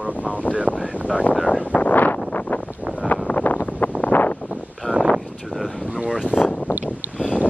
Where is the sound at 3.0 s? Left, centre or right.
Left.